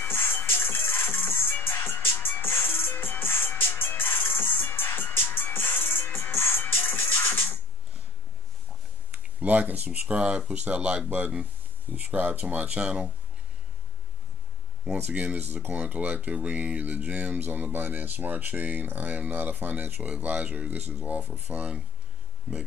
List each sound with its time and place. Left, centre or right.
0.0 s music: left
9.1 s speech: right
14.9 s speech: right
15.7 s speech: right